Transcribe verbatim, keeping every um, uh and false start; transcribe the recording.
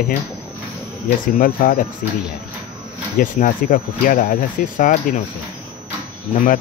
हैं। ये symbol for अक्सीरी है। ये सनासी का खुफिया राज है, सिर्फ सात दिनों से। नंबर।